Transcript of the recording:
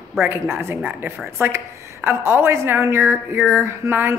Recognizing that difference. Like, I've always known your mind.